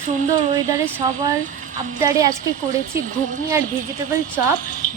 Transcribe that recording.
সুন্দর ওয়েদারে সবার আবদারে আজকে করেছি ঘুগনি আর ভেজিটেবল চপ।